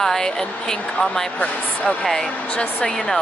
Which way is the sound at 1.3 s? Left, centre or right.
Left.